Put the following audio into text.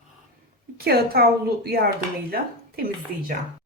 Kağıt havlu yardımıyla temizleyeceğim.